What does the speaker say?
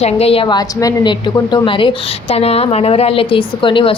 Chengaiah watchman నెట్టుకుంటూ మరి తన మనవరాల్ని తీసుకొని.